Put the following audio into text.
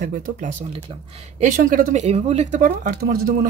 থাকবে, তো +1 লিখলাম। এই সংখ্যাটা তুমি এইভাবেও লিখতে পারো, আর তোমার যদি মনে